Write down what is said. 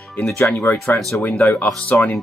In the January transfer window, us signing